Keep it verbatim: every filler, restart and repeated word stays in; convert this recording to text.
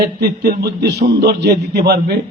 নেতৃত্বের মধ্যে সুন্দর যে দিতে পারবে।